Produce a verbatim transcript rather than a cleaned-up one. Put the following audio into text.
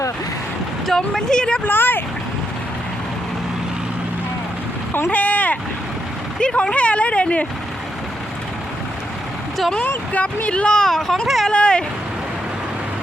จมเป็นที่เรียบร้อย ของแท้ ติดของแท้เลยเดี๋ยวนี้ จมเกือบมิดล้อของแท้เลย